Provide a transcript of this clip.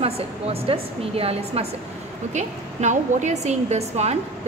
Muscle, vastus medialis muscle. Okay, now what you are seeing, this one,